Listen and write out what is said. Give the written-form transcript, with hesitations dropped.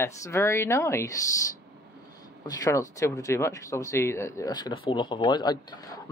Yes, very nice. I'm just trying not to tilt it too much because obviously that's going to fall off otherwise. I'm